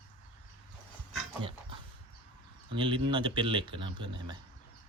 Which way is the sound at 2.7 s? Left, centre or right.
Centre.